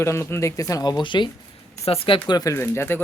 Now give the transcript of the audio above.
নতুন দেখতেছেন অবশ্যই সাবস্ক্রাইব করে ফেলবেন, যাতে করে।